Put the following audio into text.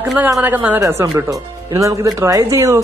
കാണാനൊക്കെ നല്ല രസമുണ്ട് കേട്ടോ. ഇനി നമുക്കിത് ട്രൈ ചെയ്ത്.